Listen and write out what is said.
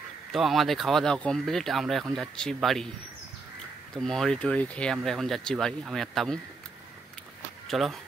তো আমাদের খাওয়া দাওয়া কমপ্লিট, আমরা এখন যাচ্ছি বাড়ি। তো মহরি টহরি খেয়ে আমরা এখন যাচ্ছি বাড়ি, আমি আর তাবু। চলো।